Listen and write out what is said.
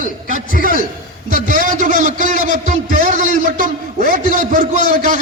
கட்சிகள் இந்த தேவேந்திர மக்களிடம் மட்டும் தேர்தலில் மட்டும் ஓட்டுகளை பெருக்குவதற்காக.